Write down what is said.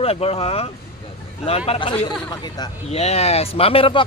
River, ha? Nan, para Hindi makita. Yes, ma'am, meron po.